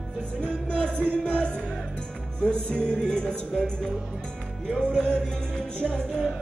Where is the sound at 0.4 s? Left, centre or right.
Left.